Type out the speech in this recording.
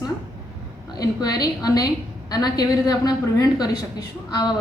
Inquiry અને આના કેવી રીતે આપણે પ્રિવેન્ટ કરી શકીશું, આ.